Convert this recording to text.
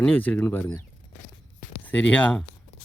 பண்ணி வச்சுருக்குன்னு பாருங்கள். சரியா?